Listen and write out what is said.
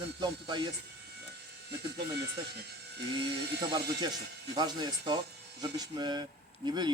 Ten plon tutaj jest, my tym plonem jesteśmy i to bardzo cieszy. I ważne jest to, żebyśmy nie byli